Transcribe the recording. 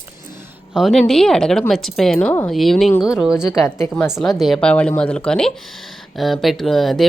అవునండి, అడగడం మర్చిపోయాను. ఈవినింగ్ రోజు కార్తీక మాసంలో దీపావళి మొదలుకొని.